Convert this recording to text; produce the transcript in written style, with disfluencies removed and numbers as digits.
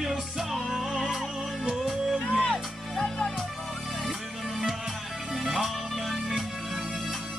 Your song, oh yeah. Rhythm and rhyme and harmony.